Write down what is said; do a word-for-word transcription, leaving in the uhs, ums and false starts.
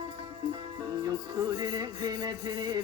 Yoksulinin kıymetini.